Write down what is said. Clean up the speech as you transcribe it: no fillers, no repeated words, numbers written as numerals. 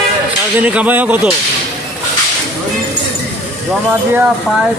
সারাদিনে কামাই হয় কত? জমা দিয়া পায়।